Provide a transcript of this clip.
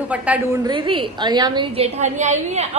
दुपट्टा ढूंढ रही थी और यहाँ मेरी जेठानी आई हुई है।